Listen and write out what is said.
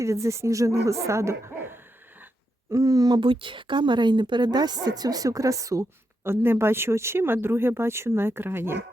Від засніженого саду. Мабуть, камера й не передасть цю всю красу. Одне бачу очима, друге бачу на екрані.